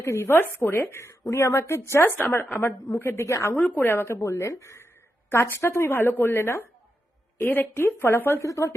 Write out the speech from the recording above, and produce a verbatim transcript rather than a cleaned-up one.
Reverse করে উনি আমাকে জাস্ট আমার আমার মুখের দিকে আঙুল করে আমাকে বললেন, কাজটা তুমি ভালো করলে না, এর একটি ফলাফল কিন্তু তোমার।